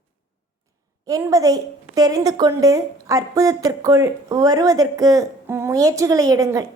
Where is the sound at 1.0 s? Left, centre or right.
Centre.